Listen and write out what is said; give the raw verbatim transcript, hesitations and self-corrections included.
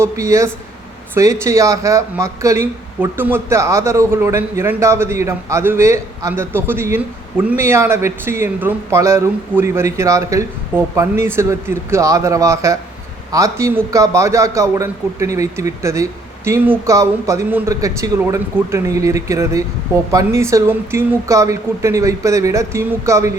ஓ. B. S. சுயேச்சையாக மக்களின் ஒட்டுமொத்த ஆதரவுகளுடன் இரண்டாவது இடம். அதுவே அந்த தொகுதியின் உண்மையான வெற்றி என்றும் பலரும் கூறி வருகிறார்கள். ஓ. பன்னீர்செல்வத்திற்கு ஆதரவாக. அ. தி. மு. க. பா. ஜ.வுடன் கூட்டணி வைத்துவிட்டது. தி. மு. க.வும் பதிமூன்று கட்சிகளுடன் கூட்டணியில் இருக்கிறது. ஓ. பன்னீர்செல்வம் தி. மு. க.வில் கூட்டணி வைப்பதை விட தி. மு. க.வில்.